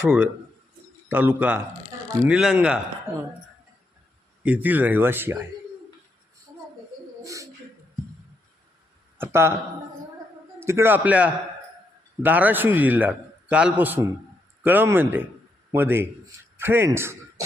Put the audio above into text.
राठोड, तालुका निलंगा येथील रहिवासी आहे. आता तिकडं आपल्या धाराशिव जिल्ह्यात कालपासून कळंबमध्ये फ्रेंड्स.